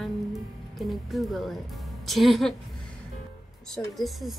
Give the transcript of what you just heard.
I'm gonna Google it. So this is